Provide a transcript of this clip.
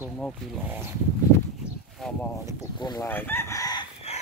កូនមកគឺល្អអមកនេះពួកកូនឡាយ។